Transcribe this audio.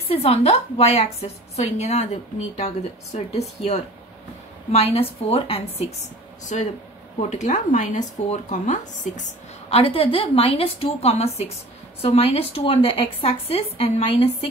Is on the y axis. So இங்கே தான் அது meet ஆகுது. So it is here, -4 and 6. So இது போட்டுக்கலாம், -4 comma 6. அடுத்தது -2 comma 6. So -2 on the x axis and -6.